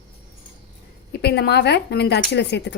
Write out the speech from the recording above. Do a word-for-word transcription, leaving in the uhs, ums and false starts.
இப்போ இந்த மாவை நம்ம இந்த அச்சில் சேர்த்துக்கலாம்.